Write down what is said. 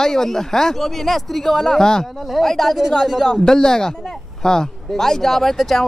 भाई बंदा है जो भी है ना इस तरीके वाला। हाँ। भाई डाल के दिखा दीजिए, डल जाएगा। हाँ भाई जा भाई तो चैनल।